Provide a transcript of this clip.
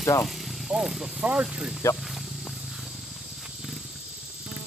Down. Oh, the far tree. Yep.